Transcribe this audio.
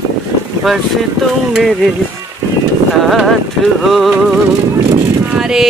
बस तुम मेरे साथ हो। अरे।